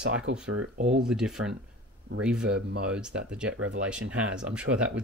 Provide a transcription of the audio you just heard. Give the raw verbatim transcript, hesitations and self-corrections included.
Cycle through all the different reverb modes that the Jet Revelation has. I'm sure that would